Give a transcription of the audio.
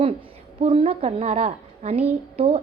पूर्ण करणारा आणि तो.